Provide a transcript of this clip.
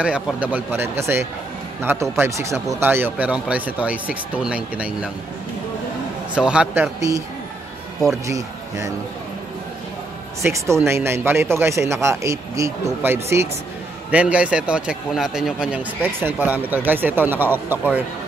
Very affordable pa rin kasi naka 256 na po tayo, pero ang price nito ay 6,299 lang. So Hot 30 4G. Yan. 6299. Bali ito guys ay naka 8 gig 256. Then guys, ito check po natin yung kanyang specs and parameter. Guys, ito naka octa-core.